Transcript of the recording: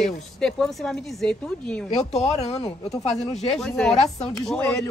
Depois você vai me dizer tudinho. Eu tô orando, eu tô fazendo jejum, oração de joelho.